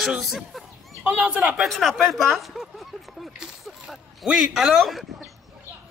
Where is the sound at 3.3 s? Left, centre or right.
Centre.